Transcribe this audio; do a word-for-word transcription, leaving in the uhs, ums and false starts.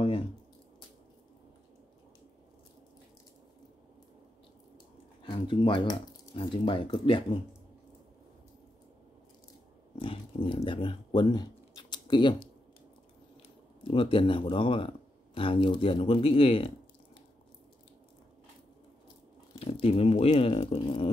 Nha. Hàng trưng bày các bạn, hàng trưng bày cực đẹp luôn. Đẹp nha, quấn này, kỹ không? Đúng là tiền nào của đó các bạn ạ. Hàng nhiều tiền nó quấn kỹ ghê. Tìm cái mũi.